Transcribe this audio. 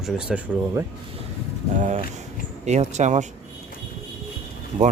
বিস্তার শুরু হবে। এই হচ্ছে আমার।